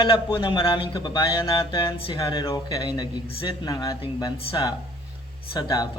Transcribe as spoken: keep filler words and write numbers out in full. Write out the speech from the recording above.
Akala po ng maraming kababayan natin, si Harry Roque ay nag-exit ng ating bansa sa Davao.